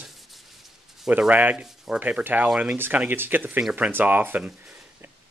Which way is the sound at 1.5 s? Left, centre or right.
Centre.